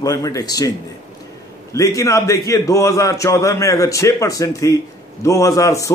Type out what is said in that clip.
Employment exchange ने। लेकिन आप देखिए 2014 में अगर 6% थी, 2016।